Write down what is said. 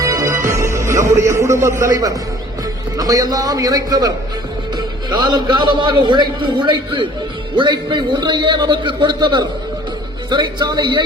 நம்முடைய குடும்ப தலைவர், நம்மையெல்லாம் இணைத்தவர், காலம் காலமாக உழைத்து உழைத்து உழைப்பை ஒன்றையே நமக்கு கொடுத்தவர், சிறைச்சாலை.